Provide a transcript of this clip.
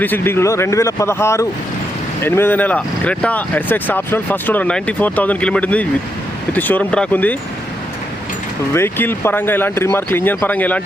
360 డిగ్రీలో 2016 8వ నెల Creta SX optional, first owner, 94,000 kilometer ఉంది, with showroom track ఉంది. వెహికల్ పరంగా ఎలాంటి రిమార్క్లు, ఇంజన్ పరంగా ఎలాంటి.